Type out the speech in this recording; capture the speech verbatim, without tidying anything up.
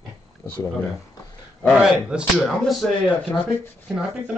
That's what I mean. Okay. All right, let's do it. I'm gonna say, uh, can I pick? Can I pick the